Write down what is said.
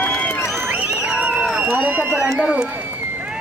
కార్యకర్తలందరూ.